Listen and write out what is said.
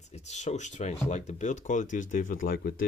It's so strange, like the build quality is different, like with